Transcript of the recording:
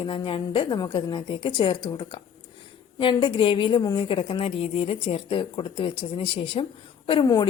ഞണ്ട് നമുക്കതിനകത്തേക്ക് ചേർത്ത് കൊടുക്കാം. ഞണ്ട് ഗ്രേവിയിൽ മുങ്ങിക്കിടക്കുന്ന രീതിയിൽ ചേർത്ത് കൊടുത്തു വെച്ചതിന് ശേഷം ഒരു മൂടി.